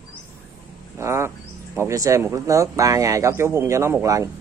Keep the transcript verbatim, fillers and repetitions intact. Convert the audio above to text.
Đó, một cc một lít nước, ba ngày các chú phun cho nó một lần.